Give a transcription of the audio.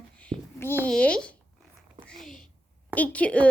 1, 2,